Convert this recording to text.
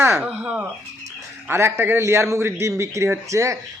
হ্যাঁ। আর একটা করে লেয়ার মুগরির ডিম বিক্রি হচ্ছে।